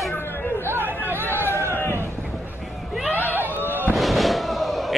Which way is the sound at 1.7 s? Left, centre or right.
Left.